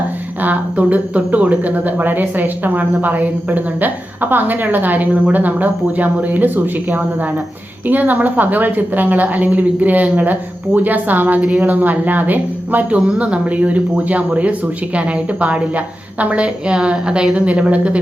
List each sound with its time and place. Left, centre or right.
0.4 s speech: right
7.9 s speech: right
13.0 s speech: centre